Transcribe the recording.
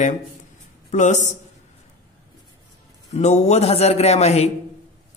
Plus 90,000 gram आहे.